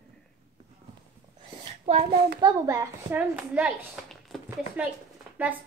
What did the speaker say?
Watermelon bubble bath sounds nice. This must